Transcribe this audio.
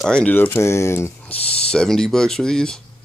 I ended up paying 70 bucks for these.